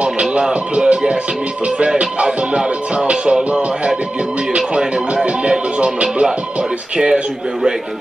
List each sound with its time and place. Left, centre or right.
0.0 s music: right
2.2 s music: right
4.6 s music: right